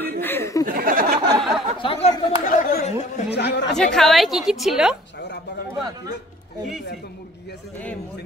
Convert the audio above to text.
আচ্ছা, খাওয়ায় কি কি ছিল?